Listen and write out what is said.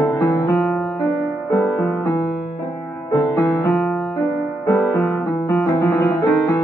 (no speech)